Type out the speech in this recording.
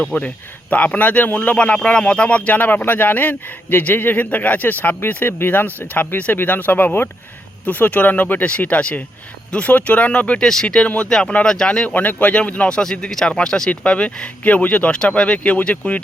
উপরে। তো আপনাদের মূল্যবান আপনারা মতামত জানাবেন। আপনারা জানেন যে যেই যেখান থেকে আছে 26শে বিধানসভা ভোট 294টা সিট আছে। 294টা সিটের মধ্যে আপনারা জানেন অনেক কয়জনের মধ্যে নওশাদ সিদ্দিকী 4-5টা সিট পাবে, কেউ বুঝে 10টা পাবে, কেউ বুঝে 20।